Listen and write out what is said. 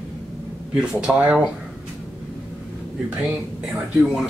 Beautiful tile, new paint, and I do want to